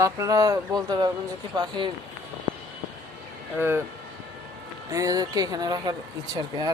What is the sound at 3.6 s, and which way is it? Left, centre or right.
Speech, centre.